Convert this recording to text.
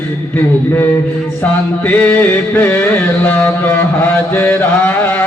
দিলে শান্তি পেল গো হাজরা।